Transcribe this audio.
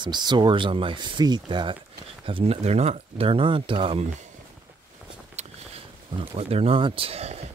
Some sores on my feet that have, they're not.